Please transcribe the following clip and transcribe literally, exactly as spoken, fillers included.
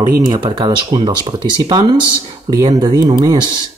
Línia per cadascun dels participants, li hem de dir només.